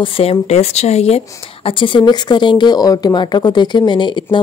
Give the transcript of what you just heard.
Same taste चाहिए। अच्छे से मिक्स करेंगे और टमाटर को देखिए मैंने इतना।